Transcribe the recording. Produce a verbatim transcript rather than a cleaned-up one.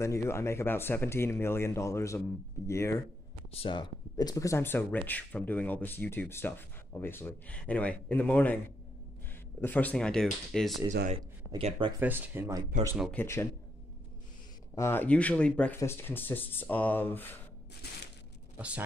Than you. I make about seventeen million dollars a year. So it's because I'm so rich from doing all this YouTube stuff, obviously. Anyway, in the morning, the first thing I do is, is I, I get breakfast in my personal kitchen. Uh, usually breakfast consists of a sandwich.